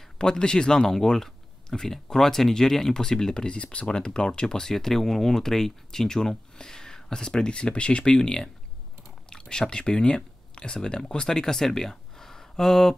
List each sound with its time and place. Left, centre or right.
0.2 s speech: left
0.7 s speech: centre
3.4 s speech: left; by 12.9 s centre